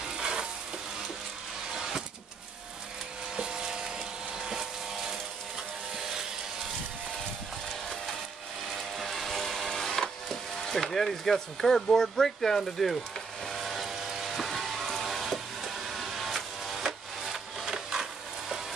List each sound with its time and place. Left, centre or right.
0.0 s stir: right
1.7 s vehicle: centre
3.3 s vacuum cleaner: centre
5.9 s vehicle: centre
8.9 s vehicle: centre
9.7 s wood: centre
11.3 s speech: centre
13.5 s a sound: centre